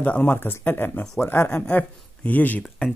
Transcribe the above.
هذا المركز LMF وال RMF يجب أن.